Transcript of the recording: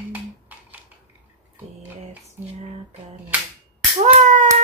T-Rex-nya kena. Wah!